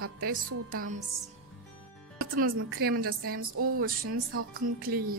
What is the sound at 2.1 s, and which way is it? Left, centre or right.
A woman's voice, right.